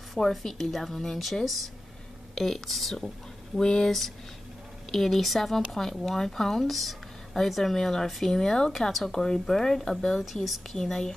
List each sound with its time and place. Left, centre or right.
0.1 s speech: centre
4.9 s speech: centre